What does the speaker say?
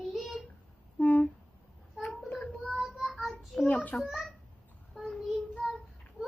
Hı. Sen bunu bu arada açıyorsun. Bunu yapacağım. Ben.